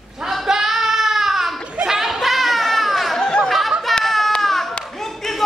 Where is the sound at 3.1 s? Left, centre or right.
Centre.